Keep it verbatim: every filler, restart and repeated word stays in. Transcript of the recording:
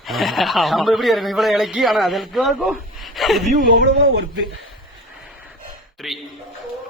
நம்ம எப்படி இருக்கும் இவ்வளவு இலக்கி, ஆனா அதற்காகவும் வியூ அவ்வளவா ஒர்த்து. த்ரீ.